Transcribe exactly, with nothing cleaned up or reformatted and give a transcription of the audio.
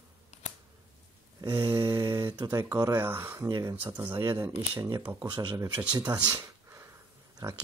Yy, tutaj Korea, nie wiem, co to za jeden i się nie pokuszę, żeby przeczytać.